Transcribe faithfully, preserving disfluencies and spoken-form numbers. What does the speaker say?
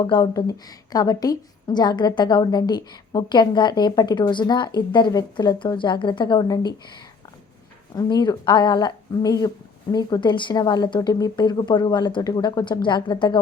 ఉంటుంది. కాబట్టి జాగ్రత్తగా ఉండండి. ముఖ్యంగా రేపటి రోజున ఇద్దరు వ్యక్తులతో జాగ్రత్తగా ఉండండి. మీరు అలా మీ మీకు తెలిసిన వాళ్ళతోటి, మీ పొరుగు పొరుగు వాళ్ళతోటి కూడా కొంచెం జాగ్రత్తగా.